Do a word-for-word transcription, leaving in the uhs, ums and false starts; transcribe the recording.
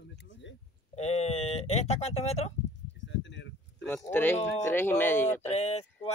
Eh, ¿Esta cuántos metros? Esta debe tener Unos tres, Uno, tres y medio. Dos, tres, cuatro.